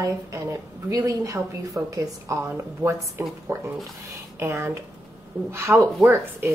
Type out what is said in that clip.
And it really help you focus on what's important. And how it works.